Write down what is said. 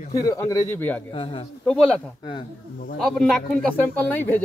फिर अंग्रेजी भी आ गया। तो बोला था अब नाखून का सैंपल नहीं भेजे।